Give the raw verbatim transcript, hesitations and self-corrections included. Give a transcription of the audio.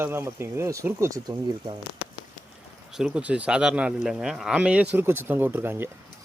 தான் பார்த்தீங்கன்னா சுருக்கு வச்சு தொங்கி இருக்காங்க. சுருக்கு வச்சு சாதாரண ஆள் இல்லைங்க, ஆமையே சுருக்கு வச்சு தொங்க விட்ருக்காங்க.